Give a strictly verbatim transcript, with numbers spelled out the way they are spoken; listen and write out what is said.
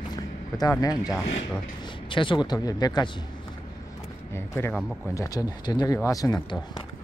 그 다음에 이제 그 채소 같은 몇 가지, 예, 그래가 먹고 이제 저녁, 저녁에 와서는 또.